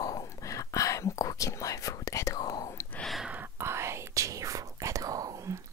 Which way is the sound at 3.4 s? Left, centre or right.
Right.